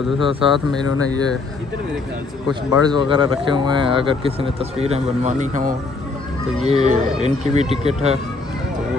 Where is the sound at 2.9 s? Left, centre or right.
Centre.